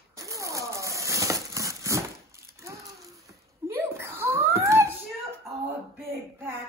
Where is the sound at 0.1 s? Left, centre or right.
Right.